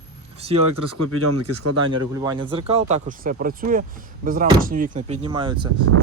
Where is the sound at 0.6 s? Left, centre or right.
Right.